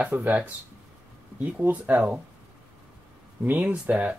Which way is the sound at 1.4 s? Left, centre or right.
Right.